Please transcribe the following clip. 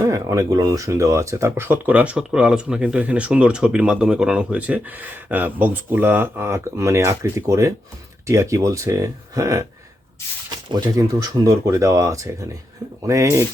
হ্যাঁ, অনেকগুলো অনুশীলনী দেওয়া আছে। তারপর শতকরা আলোচনা কিন্তু এখানে সুন্দর ছবির মাধ্যমে করানো হয়েছে। বক্সগুলা মানে আকৃতি করে টিয়া কি বলছে, হ্যাঁ, ওইটা কিন্তু সুন্দর করে দেওয়া আছে এখানে। অনেক।